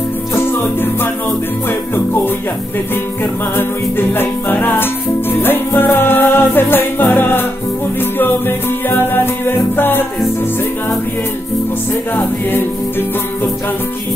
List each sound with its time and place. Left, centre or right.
4.1 s music: left